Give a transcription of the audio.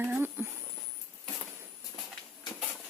ำ